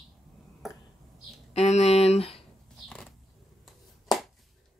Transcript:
And then